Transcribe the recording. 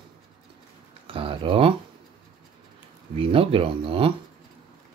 Karo. Winogrono.